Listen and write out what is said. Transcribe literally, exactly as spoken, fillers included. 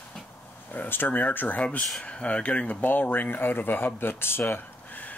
Uh, Sturmey Archer hubs, uh, getting the ball ring out of a hub that's uh,